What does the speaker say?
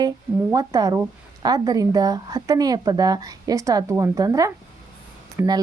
36. ಆದ್ದರಿಂದ 10ನೆಯ ಪದ ಎಷ್ಟಾಯ್ತು ಅಂತಂದ್ರೆ.